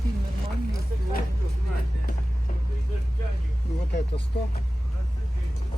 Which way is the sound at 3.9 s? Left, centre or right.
Left.